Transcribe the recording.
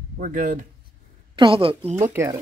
We're good. Look at it.